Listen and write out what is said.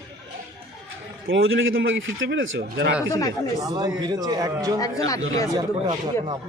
15 জনে কি তোমরা কি ফিরতে পেরেছো যারা আটকে ছিলে? ফিরেছে একজন, একজন আটকে আছে। এয়ারপোর্টে আছে এখন।